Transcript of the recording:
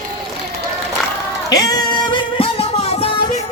ए विठ्ठल माझा.